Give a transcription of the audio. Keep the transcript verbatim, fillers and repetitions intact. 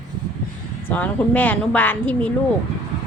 สอนคุณแม่อนุบาลที่มีลูก